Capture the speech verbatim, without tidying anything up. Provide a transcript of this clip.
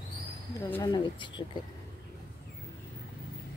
இதெல்லாம் நான் வச்சிட்ருக்கு.